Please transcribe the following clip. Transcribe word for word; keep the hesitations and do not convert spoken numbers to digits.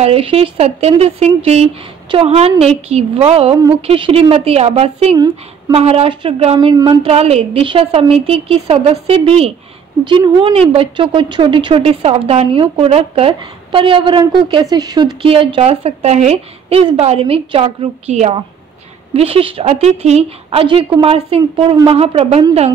श्री सत्येंद्र सिंह जी चौहान ने की व मुख्य श्रीमती आभा सिंह, महाराष्ट्र ग्रामीण मंत्रालय दिशा समिति की सदस्य भी, जिन्होंने बच्चों को छोटी छोटी सावधानियों को रखकर पर्यावरण को कैसे शुद्ध किया जा सकता है, इस बारे में जागरूक किया। विशिष्ट अतिथि अजय कुमार सिंह, पूर्व महाप्रबंधक।